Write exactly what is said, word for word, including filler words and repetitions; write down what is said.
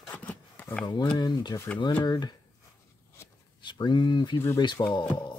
Arvo Lynn, Jeffrey Leonard, Spring Fever Baseball.